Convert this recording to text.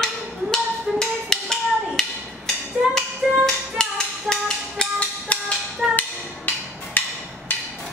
Loves to makes my body. Da, da, da, da, da, da, da.